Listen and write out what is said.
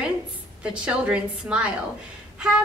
The children smile. Have